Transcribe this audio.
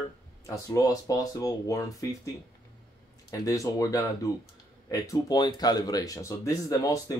As low as possible, 150. And this is what we're gonna do, a 2-point calibration. So this is the most